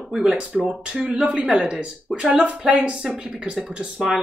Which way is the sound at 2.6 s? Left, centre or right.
Right.